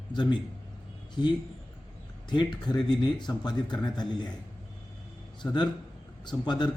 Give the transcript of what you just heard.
जमीन ही थेट खरेदीने संपादित करण्यात आलेली आहे. सदर संपादन.